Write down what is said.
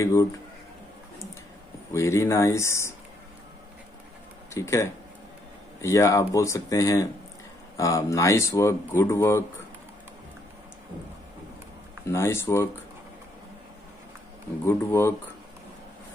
Good, very nice, ठीक है, या आप बोल सकते हैं nice work, good work, nice work, good work।